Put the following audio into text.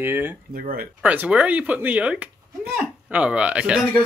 They're great. Right, so where are you putting the yolk? In there. Oh, right, okay. So then it goes.